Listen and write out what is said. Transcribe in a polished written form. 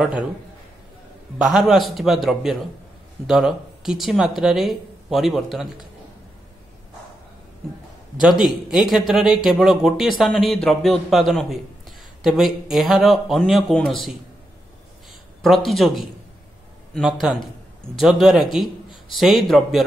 ଠାରୁ ବାହାରୁ ଆସୁଥିବା ଦ୍ରବ୍ୟର ଦର କିଛି ମାତ୍ରାରେ ପରିବର୍ତ୍ତନ ଦେଖାଯାଏ। ଯଦି ଏ କ୍ଷେତ୍ରରେ କେବଳ ଗୋଟିଏ ସ୍ଥାନରେ ହିଁ ଦ୍ରବ୍ୟ ଉତ୍ପାଦନ ହୁଏ, ତେବେ ଏହାର ଅନ୍ୟ କୌଣସି ପ୍ରତିଯୋଗୀ ନଥାନ୍ତି, ଯଦ୍ୱାରା କି ସେହି ଦ୍ରବ୍ୟର।